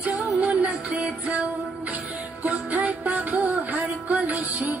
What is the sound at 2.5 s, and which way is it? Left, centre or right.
Music, right.